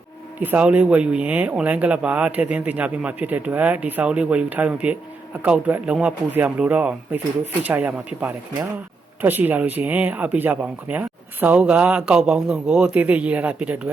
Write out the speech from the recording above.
ဒီစာအုပ်လေးဝယ်ယူရင် online ကလပ်ပါထည့်သွင်းသင်ကြားပေးမှာဖြစ်တဲ့အတွက်ဒီစာအုပ်လေးဝယ်ယူထားရုံဖြင့်အကောင့်အတွက်လုံးဝပူစရာမလိုတော့အောင်မိတ်ဆွေတို့စိတ်ချရမှာဖြစ်ပါတယ်ခင်ဗျာ။ထွက်ရှိလာလို့ရှိရင်အားပေးကြပါအောင်ခင်ဗျာ။စာအုပ်ကအကောင့်ပေါင်းစုံကိုသေးသေးရေးထားတာဖြစ်တဲ့အတွက်။